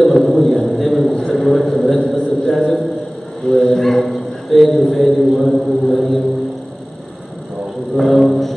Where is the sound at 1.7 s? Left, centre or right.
Centre.